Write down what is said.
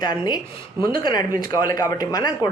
దాన్ని ముందుకు నడిపించుకోవాలి. కాబట్టి మనం కూడా.